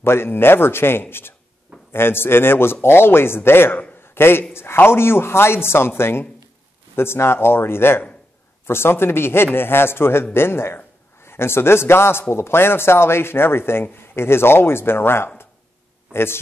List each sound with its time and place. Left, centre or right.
0.0 s a man's voice: left